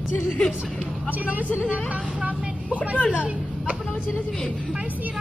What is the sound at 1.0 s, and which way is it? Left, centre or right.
Speech, right.